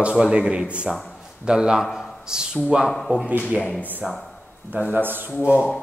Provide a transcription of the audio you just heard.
Sua allegrezza, dalla sua obbedienza, dal suo